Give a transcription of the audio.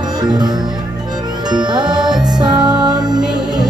At sa amin.